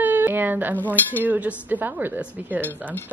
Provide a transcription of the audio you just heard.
And I'm going to just devour this because I'm starving.